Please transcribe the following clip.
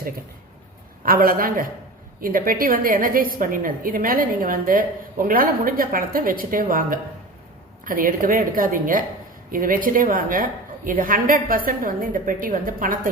வச்சுருக்கேன். அவ்வளோதாங்க. இந்த பெட்டி வந்து எனர்ஜைஸ் பண்ணினது. இது மேலே நீங்கள் வந்து உங்களால் முடிஞ்ச பணத்தை வச்சுட்டே வாங்க. அது எடுக்கவே எடுக்காதீங்க. இது வச்சுட்டே வாங்க. இது 100% வந்து இந்த பெட்டி வந்து பணத்தை.